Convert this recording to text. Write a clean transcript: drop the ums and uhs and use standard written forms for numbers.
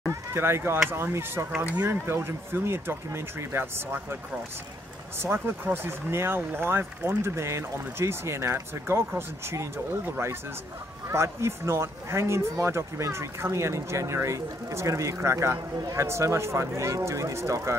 G'day guys, I'm Mitch Stocker. I'm here in Belgium filming a documentary about cyclocross. Cyclocross is now live on demand on the GCN app, so go across and tune into all the races. But if not, hang in for my documentary coming out in January. It's going to be a cracker. Had so much fun here doing this doco.